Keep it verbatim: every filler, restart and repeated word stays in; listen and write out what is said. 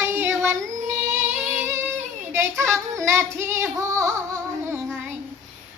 วันนี้ ได้ทำหน้าที่ห้องไห้